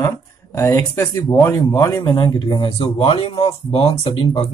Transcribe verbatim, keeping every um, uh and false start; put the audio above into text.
Express the volume. Volume என்னன்னு கேட்டிருக்காங்க. So volume of box அப்படின்னு பார்க்கும்.